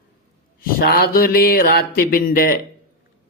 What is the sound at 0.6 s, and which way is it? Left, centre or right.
Speech, left.